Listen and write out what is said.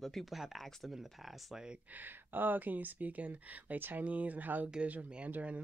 But people have asked them in the past, like, oh, can you speak in like Chinese and how good is your Mandarin?